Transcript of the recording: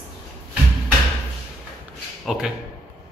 Okay.